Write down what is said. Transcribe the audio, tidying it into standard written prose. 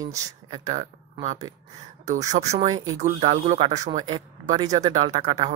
Inch একটা মাপে। তো সবসময় এইগুলো ডালগুলো কাটার সময় একবারই যাতে ডালটা কাটা হয়।